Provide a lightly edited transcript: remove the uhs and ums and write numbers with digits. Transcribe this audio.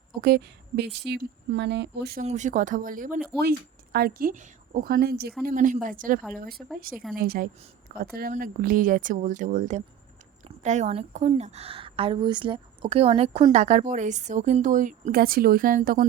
ওকে বেশি মানে ওর সঙ্গে বেশি কথা বলে, মানে ওই আর কি ওখানে যেখানে মানে বাচ্চারা ভালোবাসা পায় সেখানেই যায়। কথাটা মানে গুলিয়ে যাচ্ছে বলতে বলতে। প্রায় অনেকক্ষণ না আর বুঝলে ওকে অনেকক্ষণ ডাকার পর এসছে। ও কিন্তু ওই গেছিলো ওইখানে তখন।